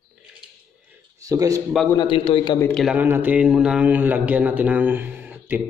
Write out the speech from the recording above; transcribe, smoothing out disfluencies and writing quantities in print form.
So guys, bago natin ito ikabit, kailangan natin munang lagyan natin ng tip.